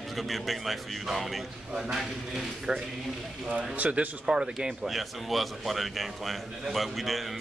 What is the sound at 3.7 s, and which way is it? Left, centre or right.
Speech, right.